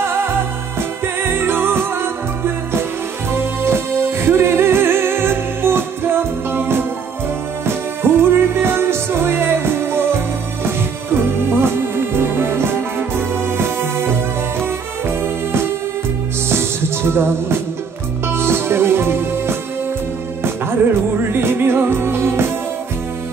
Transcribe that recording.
돼요, 안 돼. 그래는 못합니다. 울면서 애원했건만 스쳐간 세월이 나를 울리면.